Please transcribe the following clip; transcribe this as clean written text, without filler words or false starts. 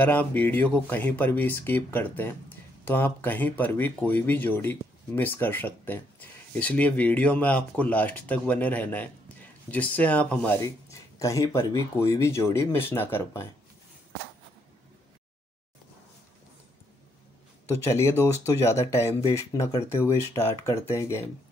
अगर आप वीडियो को कहीं पर भी स्किप करते हैं तो आप कहीं पर भी कोई भी जोड़ी मिस कर सकते हैं, इसलिए वीडियो में आपको लास्ट तक बने रहना है, जिससे आप हमारी कहीं पर भी कोई भी जोड़ी मिस ना कर पाएँ। तो चलिए दोस्तों, ज़्यादा टाइम वेस्ट ना करते हुए स्टार्ट करते हैं गेम।